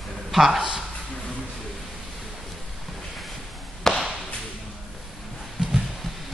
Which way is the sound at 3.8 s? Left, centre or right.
Centre.